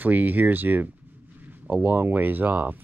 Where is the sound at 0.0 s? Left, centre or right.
Right.